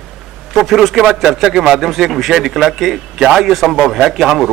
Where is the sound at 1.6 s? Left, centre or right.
Centre.